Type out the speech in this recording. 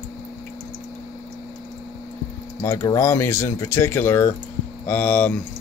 My gouramis in particular,